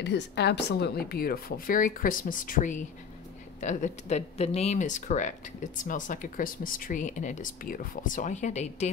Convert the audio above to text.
It is absolutely beautiful. Very Christmas tree. The name is correct. It smells like a Christmas tree, and it is beautiful. So I had a